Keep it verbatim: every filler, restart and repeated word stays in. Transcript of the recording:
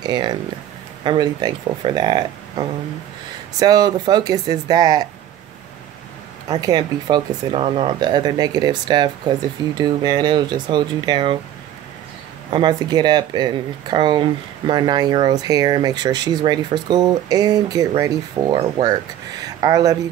And I'm really thankful for that. Um, so the focus is that I can't be focusing on all the other negative stuff, 'cause if you do, man, it'll just hold you down. I'm about to get up and comb my nine-year-old's hair and make sure she's ready for school and get ready for work. I love you.